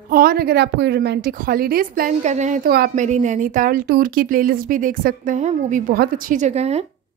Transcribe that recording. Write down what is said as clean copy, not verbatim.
और अगर आप कोई romantic holidays plan कर रहे हैं तो आप मेरी नैनीताल टूर की प्लेलिस्ट भी देख सकते हैं, वो भी बहुत अच्छी जगह है।